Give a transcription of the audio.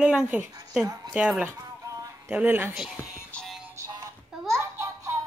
El ángel. Ten, te habla. Te habla el ángel.